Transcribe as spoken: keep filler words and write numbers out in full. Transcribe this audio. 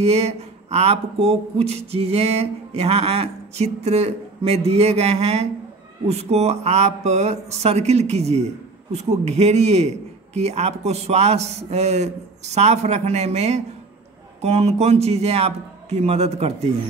ये आपको कुछ चीज़ें यहाँ चित्र में दिए गए हैं, उसको आप सर्किल कीजिए, उसको घेरिए कि आपको श्वास साफ रखने में कौन कौन चीज़ें आपकी मदद करती हैं।